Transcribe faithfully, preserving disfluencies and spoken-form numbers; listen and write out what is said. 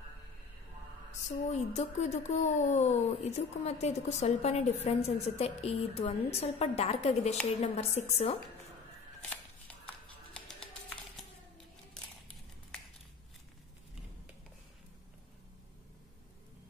So ಇದಕ್ಕೂ ಇದಕ್ಕೂ ಇದಕ್ಕೂ ಮತ್ತು ಇದಕ್ಕೂ ಸ್ವಲ್ಪನೇ ಡಿಫ್ರೆನ್ಸ್ ಅನಿಸುತ್ತೆ. ಇದು ಒಂದು ಸ್ವಲ್ಪ ಡಾರ್ಕ್ ಆಗಿದೆ shade number six.